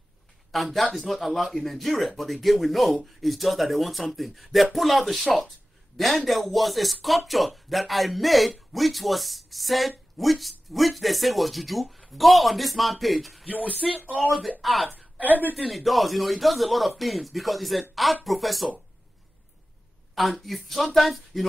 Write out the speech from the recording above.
And that is not allowed in Nigeria. But again, we know it's just that they want something. They pull out the shot. Then there was a sculpture that I made, which was said, which they said was juju. Go on this man page, you will see all the art, everything he does. He does a lot of things because he's an art professor. And if sometimes,